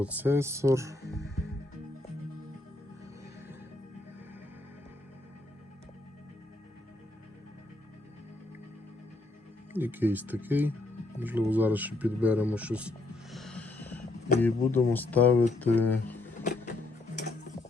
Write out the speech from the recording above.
Процесор. Якийсь такий. Можливо, зараз ще підберемо щось. І будемо ставити.